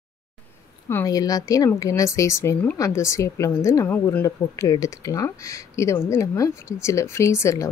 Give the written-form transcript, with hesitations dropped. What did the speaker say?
எல்லாத்தையும் நமக்கு என்ன சைஸ் வேணுமோ அந்த ஷேப்பில் வந்து நம்ம உருண்டை போட்டு எடுத்துக்கலாம். இதை வந்து நம்ம ஃப்ரீசரில்.